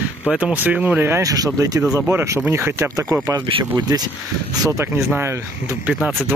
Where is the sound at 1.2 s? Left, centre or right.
Right.